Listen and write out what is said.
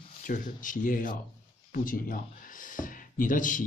就是企业要不仅要你的企。